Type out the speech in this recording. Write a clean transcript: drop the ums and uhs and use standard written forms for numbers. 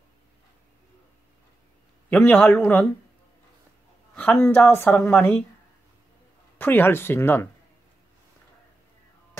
염려할 운은 한자 사랑만이 풀이할 수 있는.